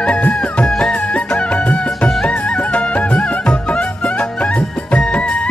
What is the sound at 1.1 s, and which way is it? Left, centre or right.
Music, left.